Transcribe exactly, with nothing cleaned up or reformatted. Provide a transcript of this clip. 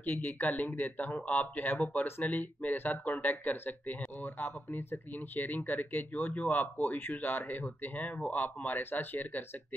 की गिग का लिंक देता हूं, आप जो है वो पर्सनली मेरे साथ कांटेक्ट कर सकते हैं और आप अपनी स्क्रीन शेयरिंग करके जो जो आपको इश्यूज आ रहे होते हैं वो आप हमारे साथ शेयर कर सकते हैं।